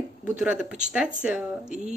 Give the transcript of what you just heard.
Буду рада почитать и